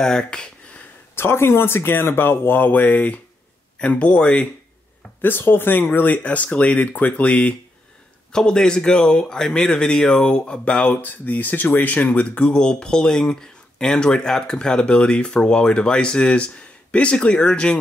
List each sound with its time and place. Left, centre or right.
0.0 s speech: centre
1.1 s speech: left; by 4.5 s centre
5.2 s speech: left
8.3 s speech: centre
10.9 s speech: left; by 17.7 s centre